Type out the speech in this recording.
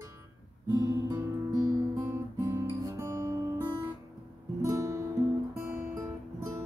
(no speech)